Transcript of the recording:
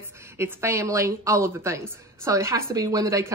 It's family, all of the things. So it has to be when the day comes.